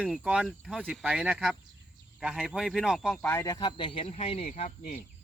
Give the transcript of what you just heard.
ซึ่งก่อนเฮาสิไปนะครับ ก็ให้พ่อแม่พี่น้องป้องไปนะครับได้เห็นให้นี่ครับนี่